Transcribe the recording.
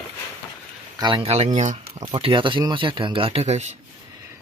Kaleng-kalengnya apa di atas ini masih ada? Nggak ada guys.